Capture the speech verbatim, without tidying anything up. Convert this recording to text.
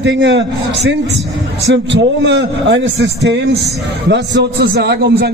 Dinge sind Symptome eines Systems, was sozusagen um sein